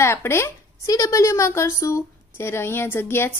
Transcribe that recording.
આપણે સીડબ્લ્યુમાં કરશું. જ્યારે અહીંયા જગ્યા.